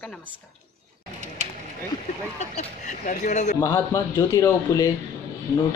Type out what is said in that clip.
నమస్కారం. మహాత్మా జ్యోతిరావు పూలే.